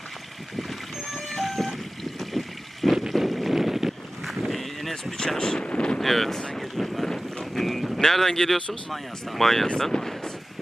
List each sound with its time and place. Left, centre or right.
0.5 s boat: centre
4.3 s vehicle: centre
5.4 s speech: left
6.0 s speech: centre
8.9 s speech: centre